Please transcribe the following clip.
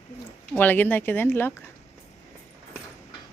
ಒಳಗಿಂದ ಹಾಕಿದೇನು ಲಾಕ್?